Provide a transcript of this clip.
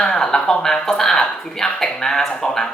อาดแล้วฟองน้ำก็สะอาดคือพี่อัพแต่งหน้าใช้ฟองน้ำ